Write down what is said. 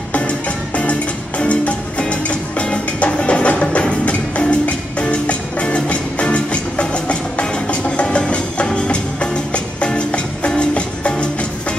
(no speech)